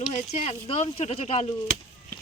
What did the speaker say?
হয়েছে একদম ছোট ছোট আলু।